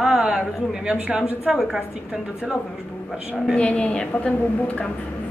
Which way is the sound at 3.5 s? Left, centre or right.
Centre.